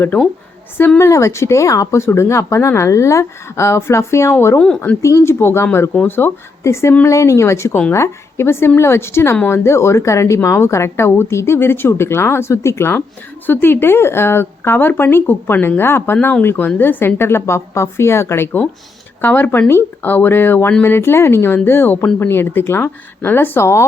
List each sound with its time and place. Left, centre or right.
0.9 s speech: left
2.0 s a woman's voice: left
6.6 s a woman's voice: left
13.5 s a woman's voice: left